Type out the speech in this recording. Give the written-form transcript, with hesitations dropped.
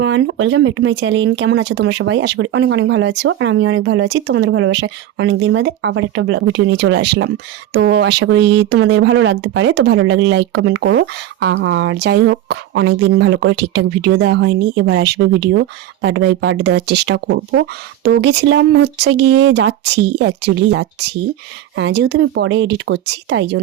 Welcome back to my channel. কেমন আছো তোমরা সবাই? আশা করি অনেক অনেক ভালো আছো, আর আমি অনেক ভালো আছি তোমাদের ভালোবাসায়। অনেকদিন বাদে আবার একটা ব্লগ ভিডিও নিয়ে চলে আসলাম। তো আশা করি তোমাদের ভালো লাগতে পারে। তো ভালো লাগলে লাইক কমেন্ট করো। আর যাই হোক, অনেকদিন ভালো করে ঠিকঠাক ভিডিও দেওয়া হয়নি, এবার আসবে video, part by part দেওয়ার চেষ্টা করব। তো গেছিলাম হচ্ছে গিয়ে, যাচ্ছি অ্যাকচুয়ালি যাচ্ছি, যেহেতু আমি পরে এডিট করছি তাই জন্য।